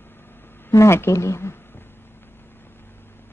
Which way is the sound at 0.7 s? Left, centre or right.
Left.